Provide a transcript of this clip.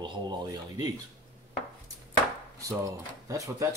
Hold all the LEDs. So that's what that's